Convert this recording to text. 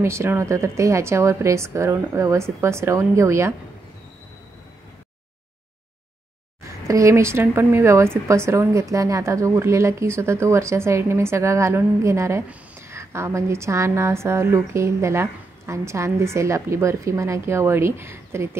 मिश्रण होतं तर ते ह्याच्यावर प्रेस करून व्यवस्थित पसरवून घेऊया. तर हे मिश्रण पण मी व्यवस्थित पसरवून घेतलं आणि आता जो उरलेला किस होता तो वरच्या साईडने मी सगळा घालून घेणार आहे. म्हणजे छान असा लुक येईल त्याला आणि छान दिसेल आपली बर्फी म्हणा किंवा वडी. तर इथे.